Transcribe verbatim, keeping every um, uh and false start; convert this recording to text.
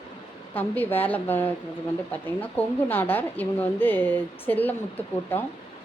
தம்பி வேலை பார்க்குறது வந்து பார்த்திங்கன்னா கொங்கு நாடார். இவங்க வந்து செல்லமுத்து கூட்டம்.